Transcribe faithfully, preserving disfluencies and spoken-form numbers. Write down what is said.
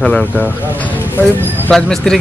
था लड़का? वही राजमिस्त्री।